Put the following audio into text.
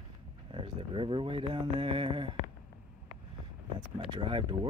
There's the river way down there. That's my drive to work.